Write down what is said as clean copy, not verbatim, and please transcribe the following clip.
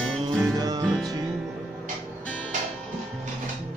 Without you.